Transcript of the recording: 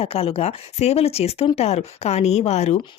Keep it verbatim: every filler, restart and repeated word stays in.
రకాలుగా సేవలు చేస్తుంటారు. కానీ వారు